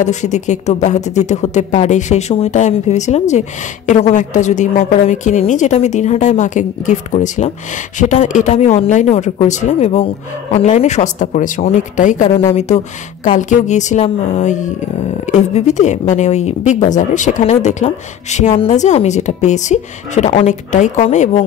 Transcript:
একাদশীর দিকে একটু ব্যাহত দিতে হতে পারে, সেই সময়টায় আমি ভেবেছিলাম যে এরকম একটা যদি মপার আমি কিনে নিই, যেটা আমি দিনহাটায় মাকে গিফট করেছিলাম, এটা আমি অনলাইনে অর্ডার করেছিলাম এবং অনলাইনে সস্তা পড়েছে অনেকটাই। কারণ আমি তো কালকেও গিয়েছিলাম ওই এফবিবিতে, মানে ওই বিগ বাজারে, সেখানেও দেখলাম সে আন্দাজে আমি যেটা পেয়েছি সেটা অনেকটাই কমে এবং